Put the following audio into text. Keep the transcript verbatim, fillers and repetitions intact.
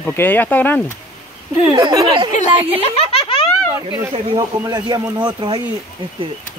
Porque ella está grande. La guía. Que no se dijo cómo le hacíamos nosotros ahí, este.